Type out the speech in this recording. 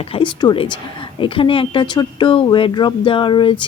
দেখাই স্টোরেজ। এখানে একটা ছোট্ট ওয়ারড্রপ দেওয়া রয়েছে।